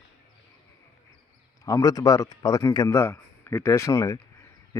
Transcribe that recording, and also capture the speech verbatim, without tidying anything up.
అమృత్ భారత్ పథకం కింద ఈ స్టేషన్ని.